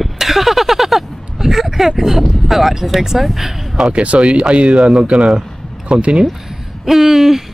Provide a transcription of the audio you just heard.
I like to think so. Okay, so are you not gonna continue?